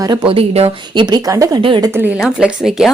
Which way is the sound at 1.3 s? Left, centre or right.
Right.